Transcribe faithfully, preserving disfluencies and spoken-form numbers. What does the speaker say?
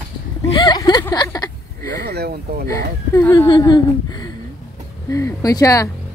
Yo no debo en todos lados. Mucha.